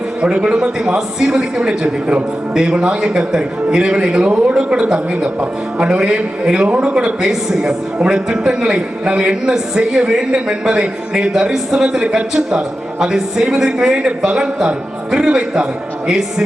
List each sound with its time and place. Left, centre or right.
0.2 s a man's voice: right
0.5 s a man's voice: centre